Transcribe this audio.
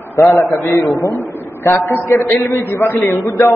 قال كبيرهم. Ka akkas jedhe ilmiitiif aqliin guddaa.